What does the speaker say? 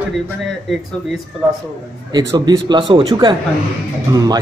तकरीबन 120 प्लस हो गए। 120 प्लस हो चुका है।